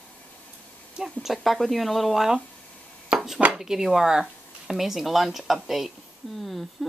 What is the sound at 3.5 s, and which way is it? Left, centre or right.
Speech, centre.